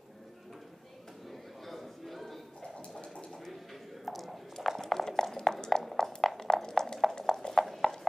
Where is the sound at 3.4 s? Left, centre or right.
Centre.